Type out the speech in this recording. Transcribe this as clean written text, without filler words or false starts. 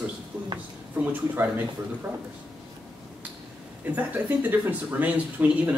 Source of clues from which we try to make further progress. In fact, I think the difference that remains between even